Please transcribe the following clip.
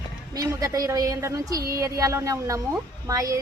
మేము గత 20 ఏళ్ళ నుంచి ఈ ఏరియాలోనే ఉన్నాము. మా